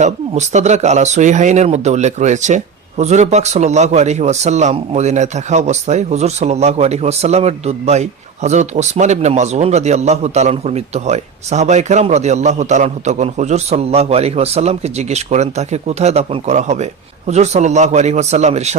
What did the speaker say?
মুস্তাদরাক আলা সহিহাইনের মধ্যে উল্লেখ রয়েছে, হুজুর পাক সাল্লাল্লাহু আলাইহি ওয়াসাল্লাম মদিনায় থাকা অবস্থায় হুজুর সাল্লাল্লাহু আলাইহি ওয়াসাল্লামের দুধভাই হযরত ওসমান ইবনে মাজউন রাদিয়াল্লাহু তাআলাহুর মৃত্যু হয়। সাহাবা একরাম রাদিয়াল্লাহু তাআলাহু তখন হুজুর সাল্লাল্লাহু আলাইহি ওয়াসাল্লামকে জিজ্ঞেস করেন তাকে কোথায় দাফন করা হবে। হুজুর সাল্লাল্লাহু আলাইহি ওয়াসাল্লাম ইরশাদ